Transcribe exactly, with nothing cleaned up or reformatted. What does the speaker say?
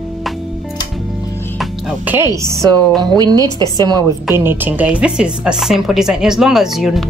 Okay, so we knit the same way we've been knitting, guys. This is a simple design. As long as you